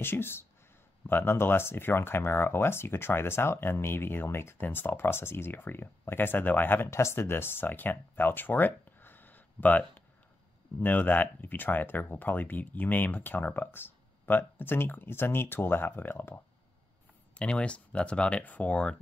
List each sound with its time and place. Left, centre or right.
0.0 s speech: left
6.9 s speech: left
17.4 s speech: centre